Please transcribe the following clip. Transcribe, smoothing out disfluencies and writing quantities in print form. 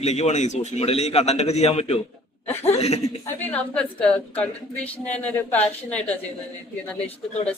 ലേക്ക് പോകണം. ഈ സോഷ്യൽ മീഡിയയിൽ ഈ കണ്ടന്റ് ഒക്കെ ചെയ്യാൻ പറ്റുമോ? I mean, of course, content creation ഞാനൊരു പാഷൻ ആയിട്ടാണ് ചെയ്യുന്നത്. എനിക്ക് നല്ല ഇഷ്ടത്തോടെ.